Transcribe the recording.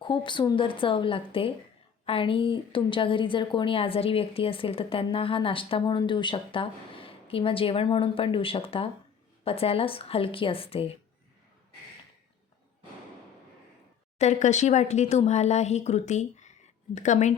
खूप सुंदर चव लागते आणि तुमच्या घरी जर कोणी आजारी व्यक्ती असेल तर त्यांना हा नाश्ता म्हणून देऊ शकता किंवा जेवण म्हणून पण देऊ शकता. पचायला हलकी असते. तर कशी वाटली तुम्हाला ही कृती? कमेंट.